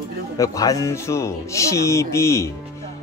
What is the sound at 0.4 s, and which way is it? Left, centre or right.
A man's voice, centre.